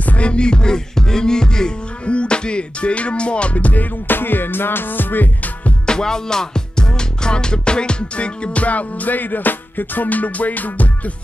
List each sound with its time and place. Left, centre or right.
0.0 s music: left
4.1 s music: left
5.9 s music: centre; by 10.9 s left